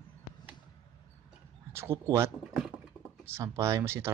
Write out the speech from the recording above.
Cukup kuat sampai mesin.